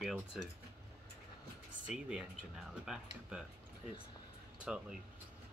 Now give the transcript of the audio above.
Be able to see the engine out of the back, but it's totally.